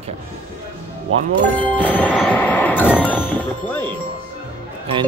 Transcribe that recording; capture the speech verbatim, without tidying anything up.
Okay. One more. Thank you for playing. And